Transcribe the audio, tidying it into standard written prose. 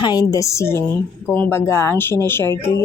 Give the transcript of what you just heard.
Behind the scene. Kung baga, ang sinishare ko.